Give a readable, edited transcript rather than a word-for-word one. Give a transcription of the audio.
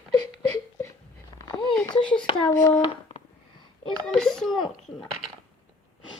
Ej, co się stało? Jestem smutna.